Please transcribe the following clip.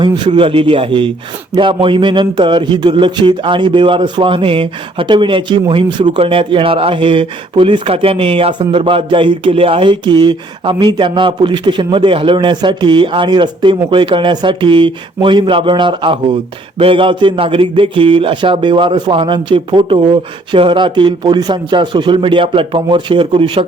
मोहीम सुरू झालेली आहे. या मोहिमेनंतर ही दुर्लक्षित आणि बेवारस वाहने हटविण्याची मोहीम सुरू करण्यात येणार आहे. पोलीस खात्याने या संदर्भात जाहीर केले आहे की आम्ही त्यांना पोलीस स्टेशनमध्ये हलवण्यासाठी आणि रस्ते मोकळे करण्यासाठी मोहीम राबवणार आहोत. बेळगावचे नागरिक देखील अशा बेवारस वाहनांचे फोटो शहरातील पोलिसांच्या सोशल मीडिया प्लॅटफॉर्मवर शेअर करू शकतात.